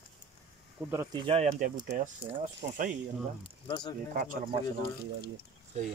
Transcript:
قدرتی جائے اندے بوٹے اس، استوں صحیح اندر۔ بس یہ کاچل ماچل۔ صحیح۔